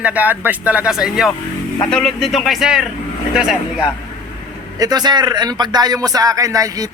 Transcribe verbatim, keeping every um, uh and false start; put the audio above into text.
Nag-a-advise talaga sa inyo. Katulad nitong kay sir. Ito sir, liga. Ito sir, anong pagdayo mo sa akin, nakikita.